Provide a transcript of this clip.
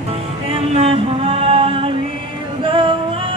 And my heart will go.